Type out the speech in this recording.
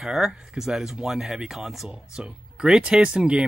Car, because that is one heavy console. So great taste in game.